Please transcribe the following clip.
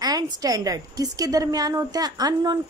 And standard किसके दरमियान होता है? अननोन।